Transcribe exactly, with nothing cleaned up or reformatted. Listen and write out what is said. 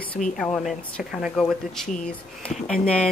Sweet elements to kind of go with the cheese. And then